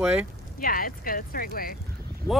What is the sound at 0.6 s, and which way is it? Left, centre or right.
Speech, left.